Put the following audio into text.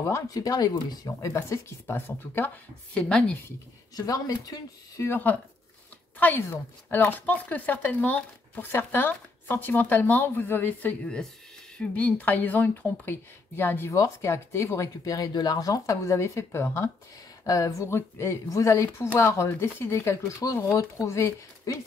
Avoir une superbe évolution. Et bien, c'est ce qui se passe. En tout cas, c'est magnifique. Je vais en remettre une sur trahison. Alors, je pense que certainement, pour certains, sentimentalement, vous avez subi une trahison, une tromperie. Il y a un divorce qui est acté, vous récupérez de l'argent, ça vous avait fait peur. Hein. Vous allez pouvoir décider quelque chose, retrouver une